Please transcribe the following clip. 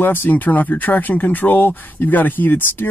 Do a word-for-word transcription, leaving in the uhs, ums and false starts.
Left, so you can turn off your traction control. You've got a heated steering.